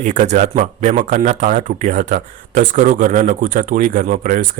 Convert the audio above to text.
એક જ રાતમાં બે મકાનના તાળા તૂટ્યા હતા. તસ્કરો ઘરના નકુચા તોડી ઘરમાં પ્રવેશ.